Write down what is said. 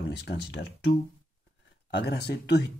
أسۍ کنسِڈر 2۔ اگر ہسا تُہۍ۔